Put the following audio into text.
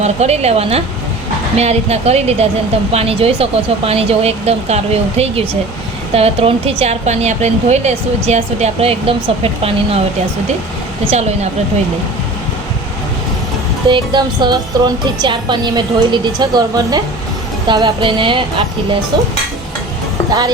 કરી લેવાના. મેં આ રીતના કરી લીધા છે અને તમે પાણી જોઈ શકો છો, પાણી જો એકદમ કાળું એવું થઈ ગયું છે. તો હવે 3થી 4 પાણી આપણે એને ધોઈ લેશું, જ્યાં સુધી આપણે એકદમ સફેદ પાણી ન આવે ત્યાં સુધી. તો ચાલો એને આપણે ધોઈ લઈએ. તો એકદમ સરસ 3થી 4 પાણી અમે ધોઈ લીધી છે ગરમરને. તો હવે આપણે એને આથી લેશું. તો આ.